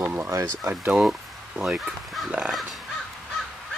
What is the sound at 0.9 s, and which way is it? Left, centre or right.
Speech, centre.